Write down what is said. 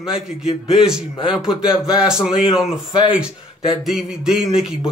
Make it get busy, man. Put that Vaseline on the face. That DVD Nicky.